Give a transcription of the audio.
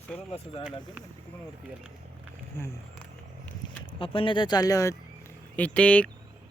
सरळ असं जायला लागेल आणि तिकडून वरती यायला लागेल. आपण आता चाललो आहोत इथे एक.